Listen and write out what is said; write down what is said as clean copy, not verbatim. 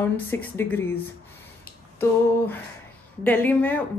6 degrees. तो दिल्ली में।